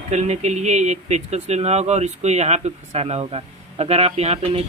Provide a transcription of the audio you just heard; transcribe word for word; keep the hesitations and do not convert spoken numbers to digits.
करने के लिए एक पेचकस लेना होगा और इसको यहाँ पे फंसाना होगा। अगर आप यहाँ पे नहीं।